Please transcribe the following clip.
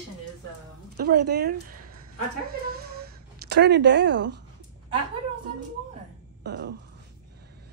It's right there. I turned it on. Turn it down. I put it on 71. Oh.